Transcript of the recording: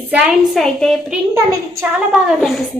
Designs అయితే print అనేది చాలా బాగా కనిపిస్తుంది.